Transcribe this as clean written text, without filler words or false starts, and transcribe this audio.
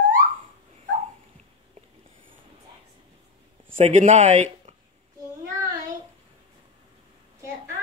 Say goodnight. Good night.